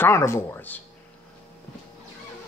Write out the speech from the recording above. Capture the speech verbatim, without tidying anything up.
Carnivores.